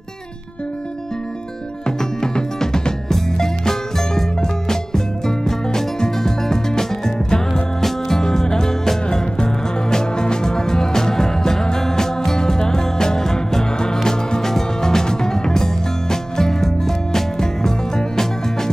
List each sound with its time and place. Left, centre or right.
1.9 s music: left